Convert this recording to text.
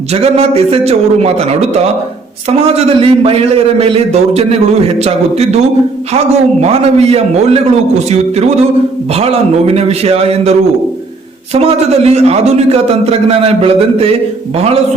Jagannath SH ಅವರು ಮಾತನಾಡುತ್ತಾ, ಸಮಾಜದಲ್ಲಿ ಮಹಿಳೆಯರ ಮೇಲೆ ದೌರ್ಜನ್ಯಗಳು ಹೆಚ್ಚಾಗುತ್ತಿದ್ದು ಹಾಗೂ ಮಾನವೀಯ ಮೌಲ್ಯಗಳು ಕುಸಿಯುತ್ತಿರುವುದು ಬಹಳ ನೋವಿನ ವಿಷಯ ಎಂದರು. ಸಮಾಜದಲ್ಲಿ ಆಧುನಿಕ ತಂತ್ರಜ್ಞಾನ ಬೆಳೆದಂತೆ ಬಹಳ.